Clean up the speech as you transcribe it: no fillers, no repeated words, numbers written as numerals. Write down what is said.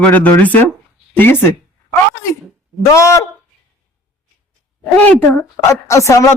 করে ধরেছে, ঠিক আছে? ধর। এই তো। আমরা।